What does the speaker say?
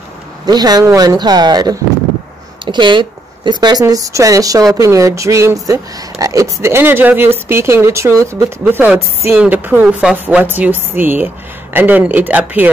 The Hang One card. Okay, this person is trying to show up in your dreams. It's the energy of you speaking the truth without seeing the proof of what you see, and then it appears.